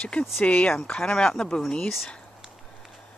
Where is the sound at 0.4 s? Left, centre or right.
Left.